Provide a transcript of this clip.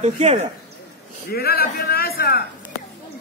Tu izquierda. Liberá la pierna esa.